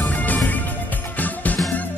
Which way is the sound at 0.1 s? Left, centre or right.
Left.